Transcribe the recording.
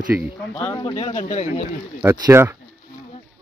पहुंचेगी। 1.5 घंटे लगेंगे। अच्छा।